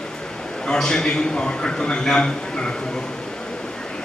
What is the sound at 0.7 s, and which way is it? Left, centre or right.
A man's voice, centre.